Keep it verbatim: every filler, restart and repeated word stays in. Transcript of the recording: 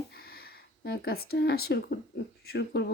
কাজটা শুরু শুরু করব।